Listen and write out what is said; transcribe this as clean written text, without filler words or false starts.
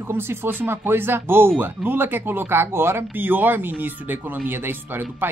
Como se fosse uma coisa boa. Lula quer colocar agora pior ministro da economia da história do país.